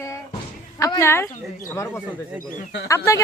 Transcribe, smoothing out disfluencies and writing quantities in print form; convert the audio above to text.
আপনার? আমারও পছন্দ হয়েছে গরু। আপনার।